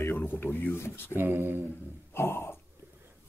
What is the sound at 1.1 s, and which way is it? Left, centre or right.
Speech, right.